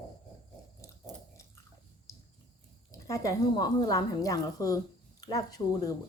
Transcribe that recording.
ถ้าจะหื้อเหมาะหื้อลำแหมอย่างก็คือ รากชูหรือ